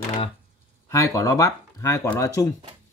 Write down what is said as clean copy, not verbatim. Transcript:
hai quả loa bass, hai quả loa chung.